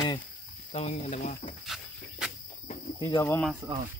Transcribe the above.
Tamo wngya de ma. Hi jabo mas, oh.